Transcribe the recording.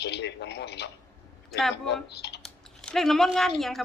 เป็นเลขน้ำมนต์เนาะ ค่ะปู่ เลขน้ำมนต์งานอีหยังคะ